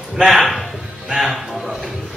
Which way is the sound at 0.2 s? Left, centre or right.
Centre.